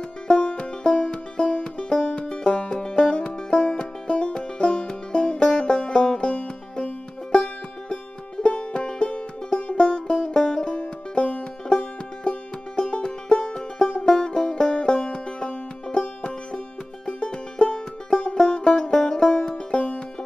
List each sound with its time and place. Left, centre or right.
0.3 s music: left
2.7 s music: left
7.3 s music: left
9.6 s music: left
9.8 s music: left
12.7 s music: left